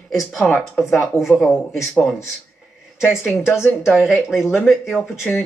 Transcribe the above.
Is part of that overall response. Testing doesn't directly limit the opportunity.